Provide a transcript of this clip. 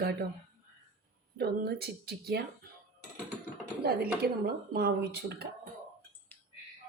കേട്ടോ. ഒന്ന് ചിറ്റിക്കുക. എന്നിട്ട് അതിലേക്ക് നമ്മൾ മാവ് ഒഴിച്ച് കൊടുക്കുക.